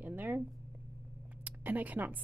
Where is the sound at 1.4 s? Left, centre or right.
Right.